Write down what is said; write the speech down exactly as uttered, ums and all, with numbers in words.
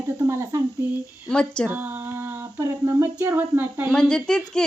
तर तुम्हाला सांगते. मच्छर. अं, परत ना मच्छर होत नाही ताई. म्हणजे तीच की.